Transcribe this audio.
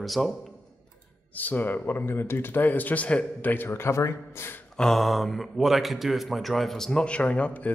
Result. So what I'm going to do today is just hit data recovery. What I could do if my drive was not showing up